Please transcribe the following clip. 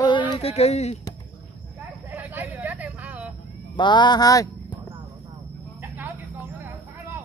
Ơi cái kỳ. 3-2.